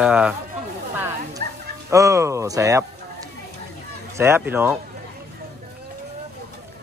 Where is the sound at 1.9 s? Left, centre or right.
Centre.